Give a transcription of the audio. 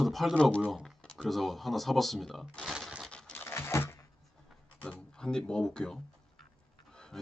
팔더라고요. 그래서 하나 사봤습니다. 일단 한 입 먹어볼게요.